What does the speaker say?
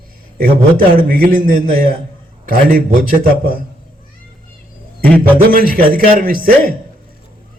ఇకపోతే ఆడు మిగిలింది ఏందయ్యా? ఖాళీ బొచ్చ తప్ప. ఈ పెద్ద మనిషికి అధికారం ఇస్తే.